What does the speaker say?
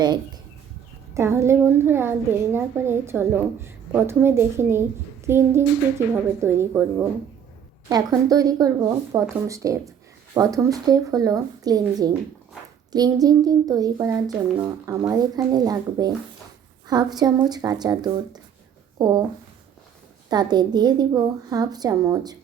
Pack. তাহলে বন্ধুরা, দেরি না করে চলো প্রথমে দেখে নিই ক্লিনজিংটি কীভাবে তৈরি করব। এখন তৈরি করব প্রথম স্টেপ। প্রথম স্টেপ হলো ক্লিনজিং। ক্লিনজিংটি তৈরি করার জন্য আমার এখানে লাগবে হাফ চামচ কাঁচা দুধ ও তাতে দিয়ে দিব হাফ চামচ।